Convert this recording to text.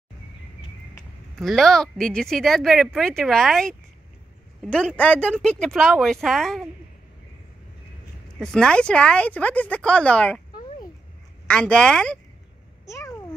Look, did you see that? Very pretty, right? Don't pick the flowers, huh? It's nice, right? What is the color? And then? Yellow.